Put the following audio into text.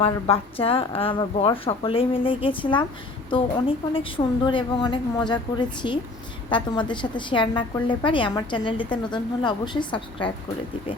আমার বাচ্চা, আমার বর সকলেই মিলে গেছিলাম। তো অনেক অনেক সুন্দর এবং অনেক মজা করেছি, তা তোমাদের সাথে শেয়ার না করলে পারি। আমার চ্যানেলটিতে নতুন হলে অবশ্যই সাবস্ক্রাইব করে দিবে।